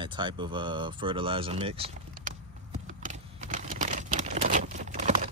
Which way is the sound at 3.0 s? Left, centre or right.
Right.